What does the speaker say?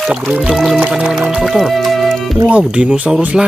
Kita beruntung menemukan hewan-hewan kotor. Wow, dinosaurus.